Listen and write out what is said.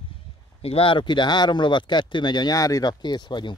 Még várok ide 3 lovat, 2 megy a nyárira, kész vagyunk.